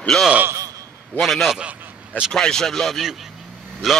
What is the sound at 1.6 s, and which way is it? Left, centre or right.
Vehicle, right.